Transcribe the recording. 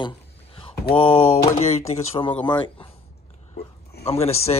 Whoa, what year you think it's from, Uncle Mike? I'm gonna say.